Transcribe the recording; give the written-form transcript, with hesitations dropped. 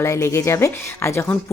লেগে যাবে। আর যখন